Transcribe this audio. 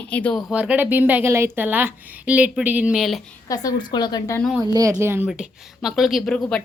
ಇದು ಹೊರಗಡೆ ಬೀಮ್ ಬ್ಯಾಗೆಲ್ಲ ಇತ್ತಲ್ಲ, ಇಲ್ಲಿ ಇಟ್ಬಿಟ್ಟಿದ್ದೀನಿ ಮೇಲೆ. ಕಸ ಗುಡ್ಸ್ಕೊಳ್ಳೋಕಂಟನೂ ಇಲ್ಲೇ ಇರಲಿ ಅಂದ್ಬಿಟ್ಟು. ಮಕ್ಳಿಗೆ ಇಬ್ರಿಗೂ ಬಟ್ಟೆ.